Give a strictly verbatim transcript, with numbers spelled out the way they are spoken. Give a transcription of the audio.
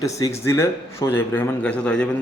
Six দিলে সোজা ইব্রাহিমান গেছে হয়ে যাবেন।